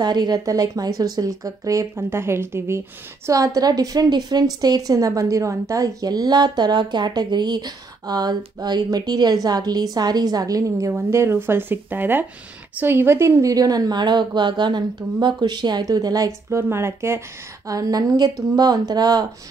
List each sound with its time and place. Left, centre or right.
0.0 s speech: right
3.3 s a woman's voice: right
10.9 s a woman's voice: right
15.8 s speech: right
16.4 s speech: right
17.6 s a woman's voice: right